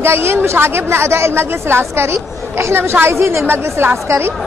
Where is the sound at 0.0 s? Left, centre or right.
Right.